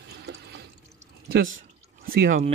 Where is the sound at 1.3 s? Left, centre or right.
Right.